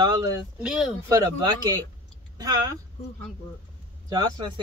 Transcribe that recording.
Yeah. For the bucket. Huh? Who hungry? Jocelyn said.